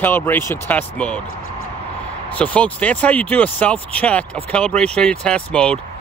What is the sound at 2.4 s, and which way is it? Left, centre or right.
Speech, centre.